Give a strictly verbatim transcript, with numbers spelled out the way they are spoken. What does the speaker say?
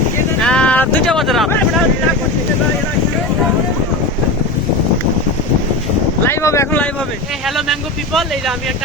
আহ, দুইটা বাজে রাত। লাইভ হবে এখন, লাইভ হবে। Hello mango people, এই যে আমি একটা।